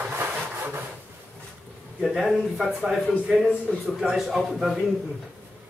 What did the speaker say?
Wir lernen die Verzweiflung kennen und zugleich auch überwinden.